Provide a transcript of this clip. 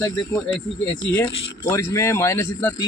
तक देखो ऐसी की ऐसी है और इसमें माइनस इतना।